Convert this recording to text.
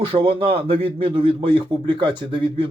Що вона, на відміну від моїх публікацій, на відміну